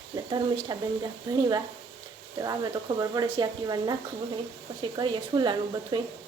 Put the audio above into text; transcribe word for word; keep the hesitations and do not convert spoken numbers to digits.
ને ધર્મિષ્ઠાબેન ગયા ભણીવા, તો આવે તો ખબર પડે શાક કેવા નાખવું નહીં, પછી કરીએ સુલાનું બધું.